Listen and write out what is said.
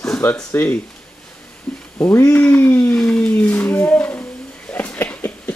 Let's see. Whee!